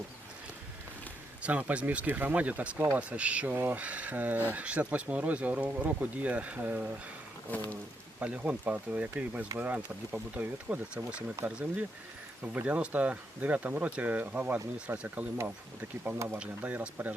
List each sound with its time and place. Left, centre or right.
1.4 s speech: centre
3.0 s speech: centre
3.5 s speech: right
3.8 s speech: centre
8.2 s speech: centre
16.1 s speech: right
16.6 s speech: right